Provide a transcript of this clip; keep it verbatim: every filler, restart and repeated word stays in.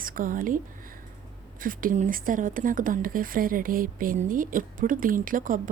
చేసుకోవాలి. Fifteen minutes తర్వాత నాకు దొండకాయ ఫ్రై రెడీ అయిపోయింది. ఇప్పుడు దీంట్లో కొబ్బరి.